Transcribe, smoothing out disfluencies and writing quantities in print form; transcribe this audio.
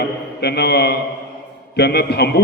त्यांना त्यांना थांबू.